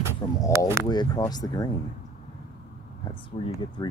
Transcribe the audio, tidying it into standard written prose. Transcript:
From all the way across the green. That's where you get the